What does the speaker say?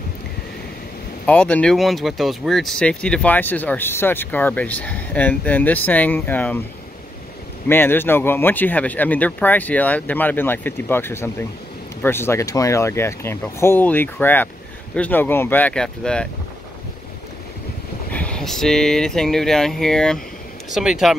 All the new ones with those weird safety devices are such garbage. And this thing, man, there's no going. Once you have it, I mean, they're pricey. They might have been like 50 bucks or something versus like a $20 gas can. But holy crap, there's no going back after that. Let's see, anything new down here? Somebody taught